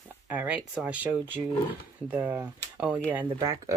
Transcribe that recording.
All right, so I showed you the, oh yeah, in the back